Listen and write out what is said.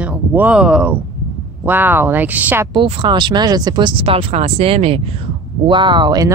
Wow! Wow! Like, chapeau, franchement, je ne sais pas si tu parles français, mais wow!